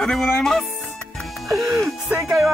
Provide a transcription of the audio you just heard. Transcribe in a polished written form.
でございます。正解は。